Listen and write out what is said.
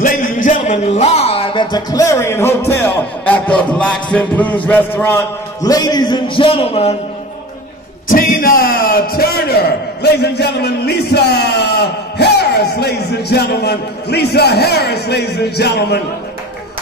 Ladies and gentlemen, live at the Clarion Hotel at the Blacks and Blues Restaurant. Ladies and gentlemen, Tina Turner. Ladies and gentlemen, Lisa Harris. Ladies and gentlemen, Lisa Harris, ladies and gentlemen.